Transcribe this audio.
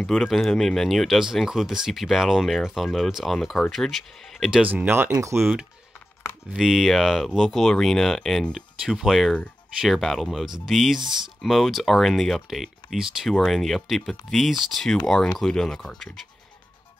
Boot up into the main menu. It does include the CPU battle and marathon modes on the cartridge. It does not include the local arena and two-player share battle modes. These modes are in the update. These two are in the update, but these two are included on the cartridge.